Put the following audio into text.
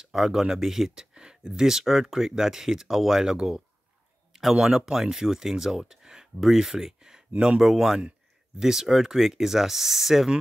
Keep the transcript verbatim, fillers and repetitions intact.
Are gonna be hit. This earthquake that hit a while ago, I wanna point few things out briefly. Number one, this earthquake is a seven.